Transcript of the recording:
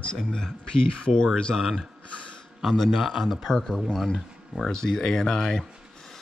And the P4 is on the nut on the Parker one, whereas the A&I.